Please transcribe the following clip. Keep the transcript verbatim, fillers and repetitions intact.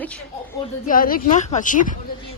Orada Geldik mi? Bakayım.